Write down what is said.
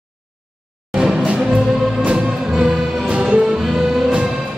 (no speech)